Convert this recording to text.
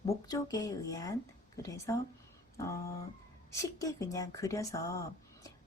목적에 의한, 그래서 쉽게 그냥 그려서.